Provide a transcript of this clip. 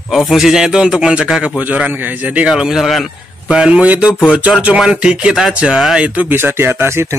Oh, fungsinya itu untuk mencegah kebocoran guys. Jadi kalau misalkan banmu itu bocor cuman dikit aja, itu bisa diatasi.